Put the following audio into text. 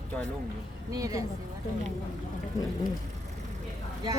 จอยลงอยู่ นี่แหละสิวะ ตัวใหญ่